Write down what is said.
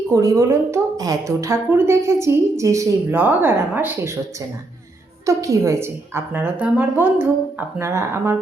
করি বলুন তো, এত ঠাকুর দেখেছি যে সেই ব্লগ আর আমার শেষ হচ্ছে না। তো কি হয়েছে, আপনারা তো আমার বন্ধু, আপনারা আমার।